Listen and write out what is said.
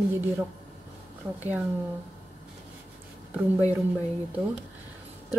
Menjadi rok yang berumbai-rumbai gitu.